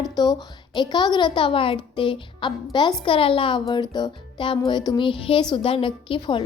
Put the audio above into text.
वाढतो, एकाग्रता वाढते, अभ्यास करायला आवडतं. त्यामुळे तुम्ही हे सुद्धा नक्की फॉलो.